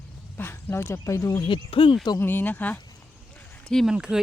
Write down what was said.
ปะเราจะไปดูเห็ดผึ้งตรงนี้นะคะ ที่มันเคย